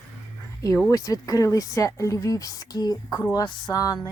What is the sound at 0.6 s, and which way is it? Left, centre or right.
Speech, centre.